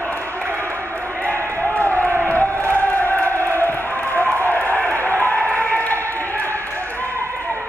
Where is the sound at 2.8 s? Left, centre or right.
Left.